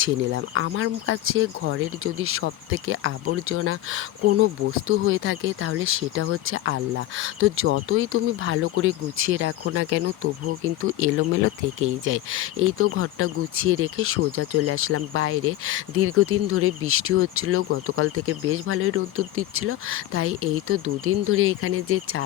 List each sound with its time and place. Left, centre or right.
0.0 s speech: right